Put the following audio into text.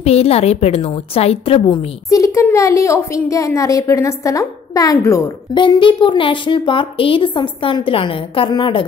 പേരിൽ അറിയപ്പെടുന്നു? Chaityabhoomi. Silicon Valley of India എന്നറിയപ്പെടുന്ന സ്ഥലം? ബാംഗ്ലൂർ. ബന്ദിപൂർ നാഷണൽ പാർക്ക് ഏത് സംസ്ഥാനത്തിലാണ്? കർണാടക.